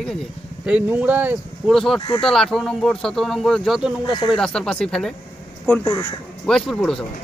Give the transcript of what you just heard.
ঠিক আছে, তো এই নোংরা পৌরসভার টোটাল 18 নম্বর 17 নম্বর যত নোংরা সবাই রাস্তার পাশেই ফেলে। কোন পৌরসভা? গয়েশপুর পৌরসভা।